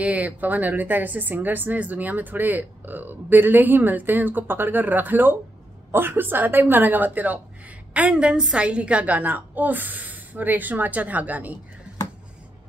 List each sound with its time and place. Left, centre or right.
0.0 s speech: right
8.1 s speech: centre